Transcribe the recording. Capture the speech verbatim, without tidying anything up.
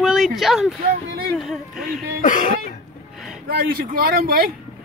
Willie, jump! Go, Willie. What are you doing, boy? Right, you should go on, boy.